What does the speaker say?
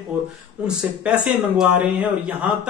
और उनसे पैसे मंगवा रहे हैं और यहाँ।